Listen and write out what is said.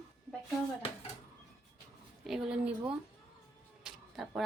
এগুলো নিব, তারপর।